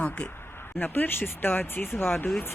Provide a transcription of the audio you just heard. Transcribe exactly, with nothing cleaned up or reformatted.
На першій стації згадується.